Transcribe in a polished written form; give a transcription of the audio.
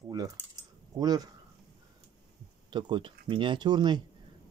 Кулер. Кулер такой вот миниатюрный.